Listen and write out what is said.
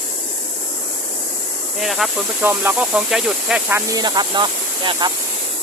นี่นะครับคุณผู้ชมเราก็คงจะหยุดแค่ชั้นนี้นะครับเนาะเนี่ยครับ